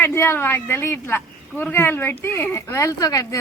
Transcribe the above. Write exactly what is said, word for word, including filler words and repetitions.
Cut చేయాలి మాకు తెలియ. ఇట్లా కూరగాయలు పెట్టి వేలుతో కట్.